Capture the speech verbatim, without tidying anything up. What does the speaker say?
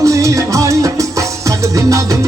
ভাই, তাক ধিনা।